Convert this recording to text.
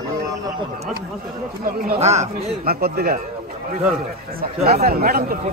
నాకు కొద్దిగా.